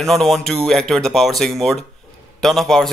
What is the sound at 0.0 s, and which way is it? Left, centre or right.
Speech, centre.